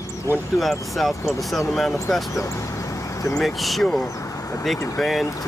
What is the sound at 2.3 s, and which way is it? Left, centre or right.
Vehicle, left.